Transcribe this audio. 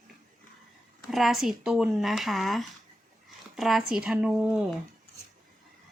ราศีตุลนะคะ ราศีธนู